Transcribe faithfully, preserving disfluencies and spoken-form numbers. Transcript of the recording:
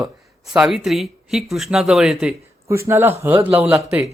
सावित्री ही कृष्णाजवळ येते, कृष्णाला हळद लावू लागते.